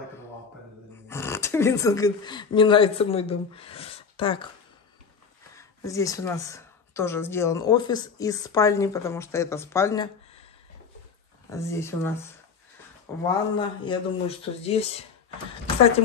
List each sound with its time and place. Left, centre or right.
1.0 s speech: centre
5.6 s speech: centre
11.5 s speech: centre
13.2 s speech: centre